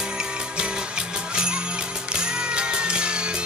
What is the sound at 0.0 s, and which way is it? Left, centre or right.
Music, right.